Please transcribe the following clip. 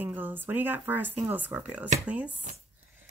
Singles. What do you got for our single Scorpios, please?